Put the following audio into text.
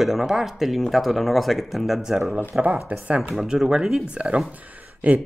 Da una parte è limitato da una cosa che tende a 0, dall'altra parte è sempre maggiore o uguale di 0, e